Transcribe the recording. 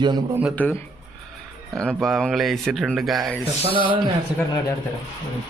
വന്നിട്ട് അങ്ങനെ പാവങ്ങളെ ഏസിട്ടുണ്ട് ഗായ്സ്. നേർച്ചക്കാരനെ അടുത്തരാം.